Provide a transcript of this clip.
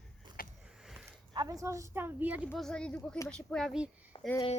A więc możecie tam wbijać, bo za niedługo chyba się pojawi.